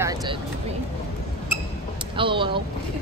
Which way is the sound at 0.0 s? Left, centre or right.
Centre.